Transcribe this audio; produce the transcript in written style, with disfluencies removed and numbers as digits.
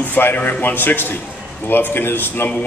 Fighter at 160. Golovkin is number